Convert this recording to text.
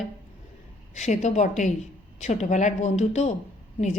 সে তো বটেই, ছোটবেলার বন্ধু তো, নিজের।